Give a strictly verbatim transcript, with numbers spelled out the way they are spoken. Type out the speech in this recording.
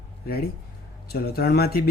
Ready? ચલો, ત્રણમાંથી.